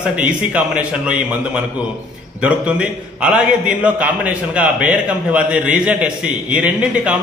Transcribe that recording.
EC combination లో ఈ మందు మనకు దొరుకుతుంది. అలాగే దీనిలో కాంబినేషన్ గా బేయర్ కంపెనీ వారి రీజెంట్ ఎస్సీ, ఈ రెండింటి.